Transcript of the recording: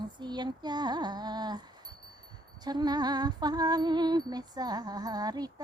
เสียงจ้า ช่างน่าฟังแม่สาริก